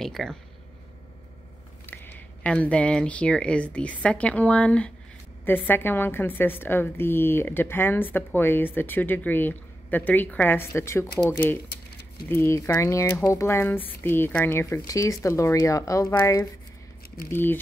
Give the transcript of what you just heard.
Maker. And then here is the second one. The second one consists of the Depends, the Poise, the 2 Degree, the 3 Crest, the 2 Colgate, the Garnier Whole Blends, the Garnier Fructis, the L'Oreal Elvive, the